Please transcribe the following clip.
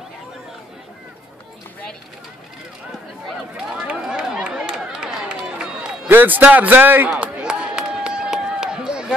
Good stop, Zay.